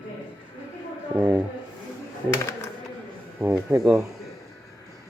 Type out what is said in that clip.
네. 네, 새거.